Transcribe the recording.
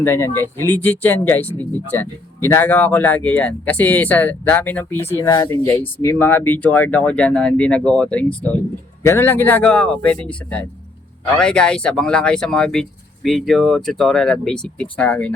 Yan guys. Legit yan guys, legit yan. Ginagawa ko lagi yan. Kasi sa dami ng PC natin guys, may mga video card ako dyan na hindi nag-auto install. Ganun lang ginagawa ko, pwede nyo sundan. Okay guys, abang lang kayo sa mga video tutorial at basic tips na gagawin.